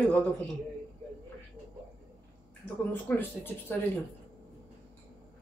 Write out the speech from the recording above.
Годов это. Такой мускулистый тип старения.